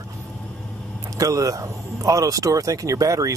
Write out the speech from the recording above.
Go to the auto store thinking your battery's